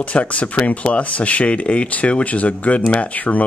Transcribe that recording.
Tech Supreme Plus, a shade A2, which is a good match for